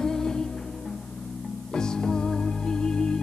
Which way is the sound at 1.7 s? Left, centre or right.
Centre.